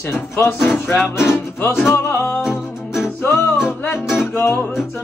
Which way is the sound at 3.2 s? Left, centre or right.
Left.